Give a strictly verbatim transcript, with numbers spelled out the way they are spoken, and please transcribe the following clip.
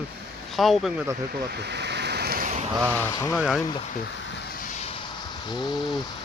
사오백 미터 될 것 같아요. 아, 장난이 아닙니다. 오.